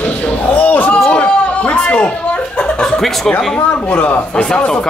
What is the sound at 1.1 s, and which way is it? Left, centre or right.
A man's voice, left.